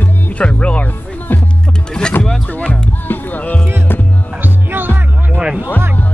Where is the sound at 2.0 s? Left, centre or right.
Centre.